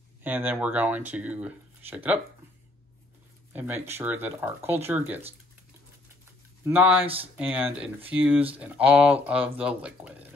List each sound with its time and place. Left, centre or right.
0.2 s speech: centre
3.5 s speech: centre
6.6 s speech: centre